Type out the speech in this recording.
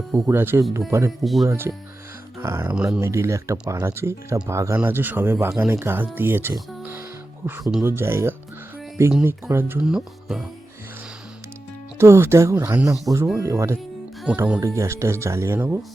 পুকুর আছে, দুপারে পুকুর আছে, আর আমরা মিডিলে একটা পাড় আছে, এটা বাগান আছে, সবে বাগানে গাছ দিয়েছে। খুব সুন্দর জায়গা পিকনিক করার জন্য। তো দেখো রান্না বসবো এবারে, মোটামুটি গ্যাস ট্যাস জ্বালিয়ে নেবো।